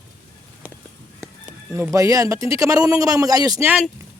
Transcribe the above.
Ano ba yan? Ba't hindi ka marunong bang mag-ayos niyan?